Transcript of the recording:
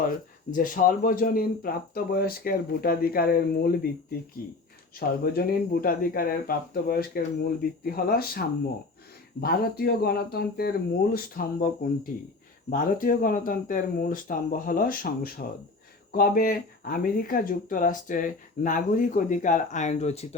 যে সর্বজনীন প্রাপ্তবয়স্কের ভোটাধিকারের মূল ভিত্তি কি? সর্বজনীন ভোটাধিকারের প্রাপ্তবয়স্কের মূল ভিত্তি হল সাম্য। ভারতীয় গণতন্ত্রের মূল স্তম্ভ কোনটি? ভারতীয় গণতন্ত্রের মূল স্তম্ভ হল সংসদ। কবে আমেরিকা যুক্তরাষ্ট্রে নাগরিক অধিকার আইন রচিত?